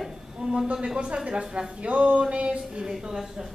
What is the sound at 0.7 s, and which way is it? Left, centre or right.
Speech, centre.